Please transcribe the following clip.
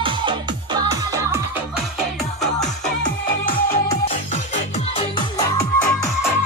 Para lahat okay na okay.